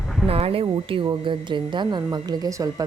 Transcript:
ನಾಳೆ ಊಟಿಗೆ ಹೋಗೋದ್ರಿಂದ ನನ್ನ ಮಗಳಿಗೆ ಸ್ವಲ್ಪ.